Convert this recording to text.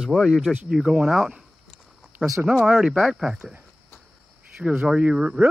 Well, you going out? I said, no, I already backpacked it. She goes, are you really?